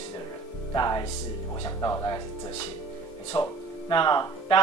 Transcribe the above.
的人，大概是我想到的大概是这些，没错。那大家。